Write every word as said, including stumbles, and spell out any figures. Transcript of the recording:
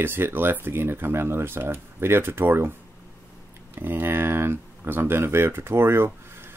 Just hit left again to come down the other side. Video tutorial. And because I'm doing a video tutorial,